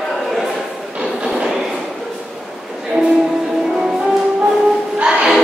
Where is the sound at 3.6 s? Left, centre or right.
Centre.